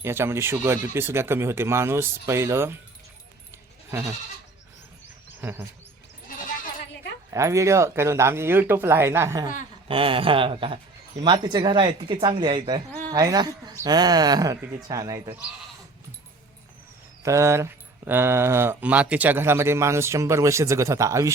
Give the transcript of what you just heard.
याच्यामध्ये sugar, BP सुद्धा कमी होते. माणूस पहिलं हा व्हिडिओ करून आम्ही यूट्यूबला आहे ना. हा, का. ही मातीचे घर आहेत, किती चांगले आहेत, आहे ना? हा, किती छान आहेत. तर मातीच्या घरामध्ये माणूस 100 वर्ष जगत होता आयुष्य.